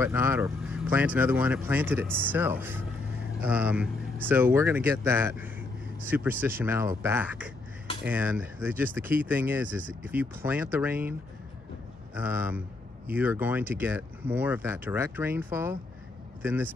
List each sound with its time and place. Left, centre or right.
0.0 s a man's voice: centre